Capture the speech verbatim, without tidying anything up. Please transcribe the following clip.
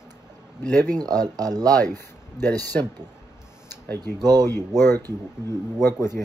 Living a, a life that is simple. Like you go, you work, you, you work with your